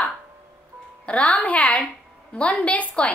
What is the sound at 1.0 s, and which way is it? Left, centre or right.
A woman's voice, centre.